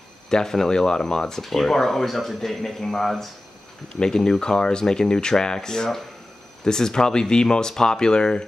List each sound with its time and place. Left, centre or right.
0.3 s speech: centre